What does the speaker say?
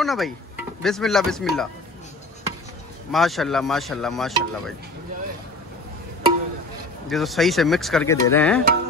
ना भाई, बिस्मिल्लाह बिस्मिल्लाह, माशाल्लाह माशाल्लाह माशाल्लाह भाई, ये तो सही से मिक्स करके दे रहे हैं।